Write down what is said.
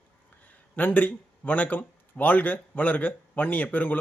நன்றி, வணக்கம். வாழ்க வளர்க வன்னிய பெருங்குளம்.